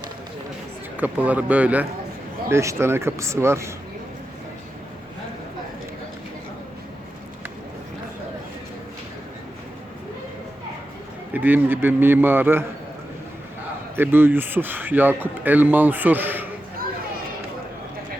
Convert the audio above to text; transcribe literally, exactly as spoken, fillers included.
Kapıları böyle. Beş tane kapısı var. Dediğim gibi mimarı Ebu Yusuf Yakup El Mansur.